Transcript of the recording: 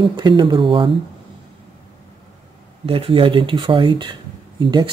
Pin number 1 that we identified, index.